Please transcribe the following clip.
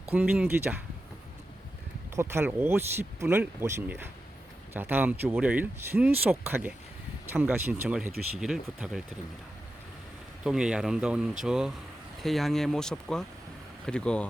국민기자 토탈 50분을 모십니다. 자, 다음 주 월요일 신속하게 참가 신청을 해주시기를 부탁을 드립니다. 동해의 아름다운 저 태양의 모습과 그리고